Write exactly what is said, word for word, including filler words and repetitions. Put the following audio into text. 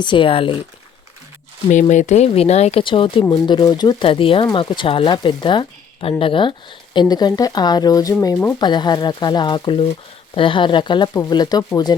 చేయాలి. మేమైతే వినాయక చవితి ముందు రోజు తదియ మాకు చాలా పెద్ద పండగ. ఎందుకంటే ఆ రోజు మేము పదహారు రకాల ఆకులు, పదహారు రకాల పువ్వులతో పూజ.